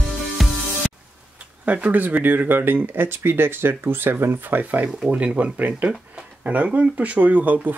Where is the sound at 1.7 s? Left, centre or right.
Right.